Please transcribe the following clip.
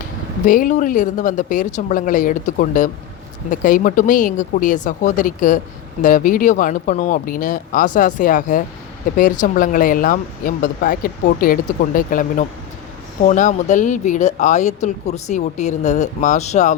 வேலூரில் இருந்து வந்த பேரிச்சம்பழங்களை எடுத்துக்கொண்டு இந்த கை மட்டுமே இயங்கக்கூடிய சகோதரிக்கு இந்த வீடியோவை அனுப்பணும் அப்படின்னு ஆசை ஆசையாக இந்த பேரிச்சம்பழங்களை எல்லாம் 80 பாக்கெட் போட்டு எடுத்துக்கொண்டு கிளம்பினோம். போனால் முதல் வீடு ஆயத்துல் குர்சி ஒட்டியிருந்தது. மாஷா.